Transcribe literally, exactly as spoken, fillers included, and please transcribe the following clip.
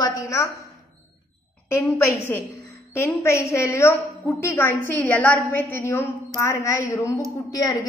பார்த்தீங்கன்னா ten paise. Ten பைசேலையும் குட்டி coins, இது எல்லாருக்குமே தெரியும். பாருங்கள், இது ரொம்ப குட்டியாக இருக்குது.